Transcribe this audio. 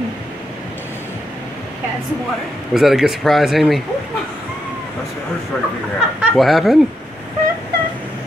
Cat some water. Was that a good surprise, Amy? That's what I was trying to figure out. What happened?